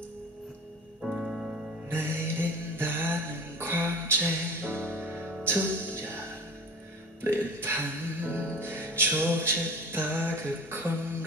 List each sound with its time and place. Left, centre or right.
1.0 s music: centre
1.9 s music: right
7.3 s music: right